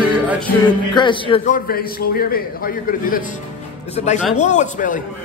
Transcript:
Chris, you're going very slow here, mate. How are you going to do this? Is it nice and whoa, it's smelly.